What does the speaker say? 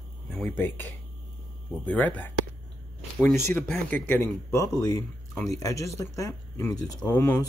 And we bake. We'll be right back. When you see the pancake getting bubbly on the edges like that, it means it's almost